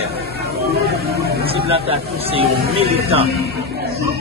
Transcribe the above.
Ti Blan Tatou se yon militan.